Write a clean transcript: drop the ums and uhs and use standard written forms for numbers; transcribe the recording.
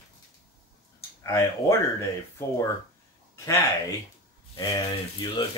I ordered a 4K, and if you look